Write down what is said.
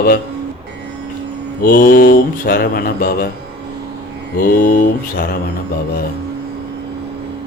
ஓம் சரவண பவ. ஓம் சரவண பவ.